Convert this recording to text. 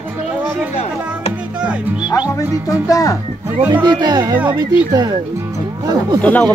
Agua bendita, ¿dónde está? Agua bendita, agua bendita.